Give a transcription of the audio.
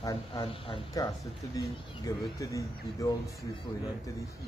And cast it to the, give it to the dogs, referring to the.